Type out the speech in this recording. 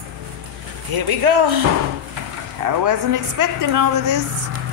Here we go. I wasn't expecting all of this.